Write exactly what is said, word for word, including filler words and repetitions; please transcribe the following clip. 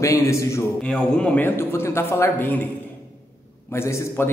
Bem desse jogo. Em algum momento eu vou tentar falar bem dele. Mas aí vocês podem